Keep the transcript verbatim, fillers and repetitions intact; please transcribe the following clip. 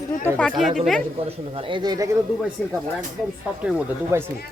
দ্রুত পাঠিয়ে দিবেন। কত সুন্দর কালার। এই যে এটা কিন্তু দুবাই সিল্ক কাপড়, একদম সফটের মধ্যে দুবাই সিল্ক।